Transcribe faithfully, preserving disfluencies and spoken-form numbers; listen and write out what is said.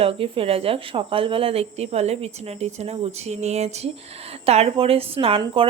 ব্লগে ফেরা যাক। সকালবেলা দেখতেই পারলে বিছানা টিছানা গুছিয়ে নিয়েছি, তারপরে স্নান করা।